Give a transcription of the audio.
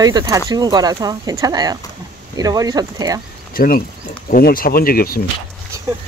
저희도 다 주운 거라서 괜찮아요. 잃어버리셔도 돼요. 저는 공을 사본 적이 없습니다.